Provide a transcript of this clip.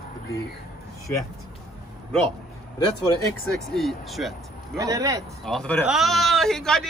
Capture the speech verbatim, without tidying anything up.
Det blir tjugoett. Bra. Rätt svar är X X I tjugoett. Bra. Är det rätt? Ja, det var rätt. Oh, he got.